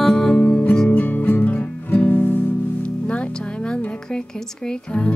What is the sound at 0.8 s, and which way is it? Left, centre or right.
Music, left.